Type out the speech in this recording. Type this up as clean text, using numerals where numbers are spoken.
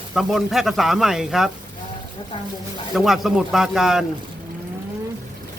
ตำบลแพรกษาใหม่ครับ จังหวัดสมุทรปราการ